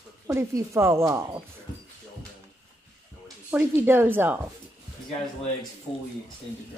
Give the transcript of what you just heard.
What if you fall off? What if you doze off? He's got his legs fully extended.